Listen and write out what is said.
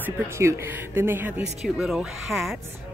Super cute. Then they have these cute little hats.